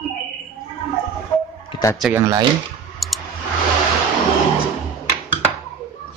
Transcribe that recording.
Kita cek yang lain.